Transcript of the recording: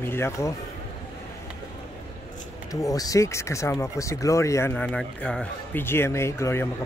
Pamilya ko. 206, kasama ko si Gloria na nag PGMA, Gloria.